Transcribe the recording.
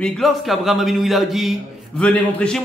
Lorsqu'Abraham Avinu il a dit, venez rentrer chez